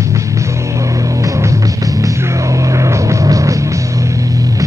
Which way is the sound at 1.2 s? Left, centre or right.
Right.